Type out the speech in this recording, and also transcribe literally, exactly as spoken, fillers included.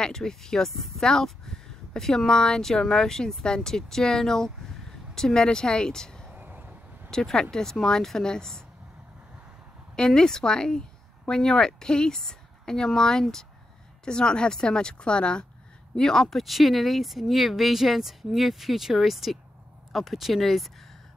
With yourself, with your mind, your emotions, than to journal, to meditate, to practice mindfulness. In this way, when you're at peace and your mind does not have so much clutter, new opportunities, new visions, new futuristic opportunities.